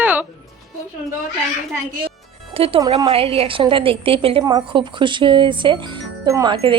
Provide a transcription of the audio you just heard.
খুব সুন্দর, thank you, thank you. তো তোমরা মায়ের রিয়াকশানটা দেখতেই পেলে, মা খুব খুশি হয়েছে। তো মাকে।